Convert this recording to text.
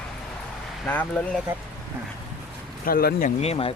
น้ำล้นแล้วครับ ถ้าล้นอย่างนี้หมาย